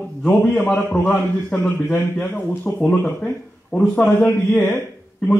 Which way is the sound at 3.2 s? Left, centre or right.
Centre.